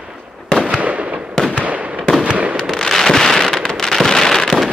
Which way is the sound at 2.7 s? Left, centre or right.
Centre.